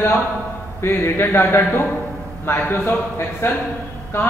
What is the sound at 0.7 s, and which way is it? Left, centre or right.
A man's voice, left.